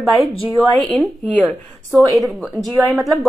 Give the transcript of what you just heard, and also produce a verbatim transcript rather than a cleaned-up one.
By G O I in year. So G O I ਮਤਲਬ।